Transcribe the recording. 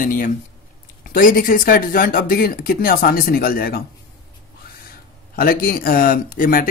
देनी है। तो ये देखिए इसका जॉइंट अब देखिए कितनी आसानी से निकल जाएगा। हालांकि ये मैट्रिक।